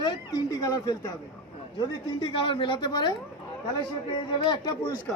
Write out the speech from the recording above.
তিনটি কালার ফেলতে হবে। যদি তিনটি কালার মেলাতে পারে তাহলে সে পেয়ে যাবে একটা পুরস্কার।